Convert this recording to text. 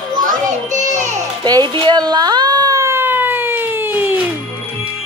What is this? Baby alive!